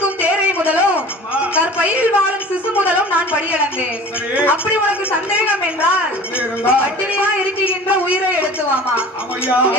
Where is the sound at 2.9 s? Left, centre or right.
Right.